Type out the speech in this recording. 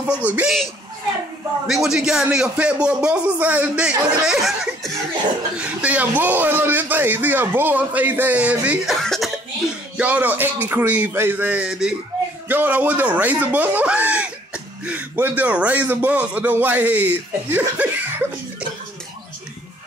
Fuck with me? Nigga, what you got, nigga? Fat boy bumps inside his neck. Look at that. They got boys on his face. They got boy face ass, nigga. Go on acne cream face ass, nigga. Go on with the razor bumps. With the razor bumps or the white heads.